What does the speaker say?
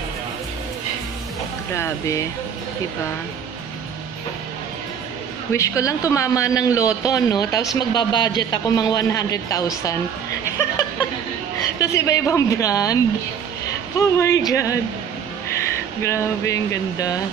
Grabe, diba? Wish ko lang tumama ng loto, no? Tapos magbabudget ako mga 100,000. Tapos iba-ibang brand. Oh my God. Grabe, ang ganda.